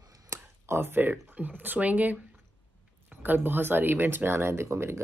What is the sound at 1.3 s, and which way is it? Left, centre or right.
Speech, right.